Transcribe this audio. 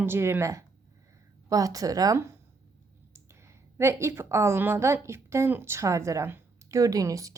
Zəncirimə batıram və ip almadan ipdən çıxardıram. Gördüyünüz.